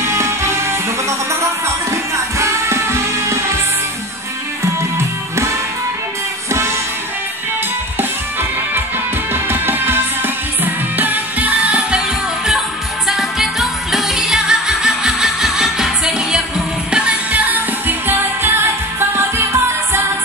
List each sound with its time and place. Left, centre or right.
0.0 s music: right
4.9 s music: right
8.0 s music: right
12.4 s music: centre; by 19.4 s right